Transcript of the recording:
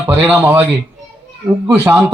ಪರಿಣಾಮವಾಗಿ ಉಗ್ಗು ಶಾಂತ.